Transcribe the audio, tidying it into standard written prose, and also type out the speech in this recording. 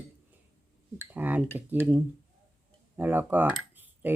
ทานจะกิน แล้วเราก็